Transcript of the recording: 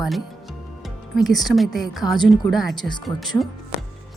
మీకు ఇష్టమైతే కాజును కూడా యాడ్ చేసుకోవచ్చు.